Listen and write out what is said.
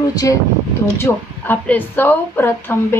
છે. તો જો આપણે સૌ પ્રથમ.